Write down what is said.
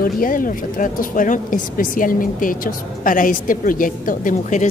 Mayoría de los retratos fueron especialmente hechos para este proyecto de Mujeres.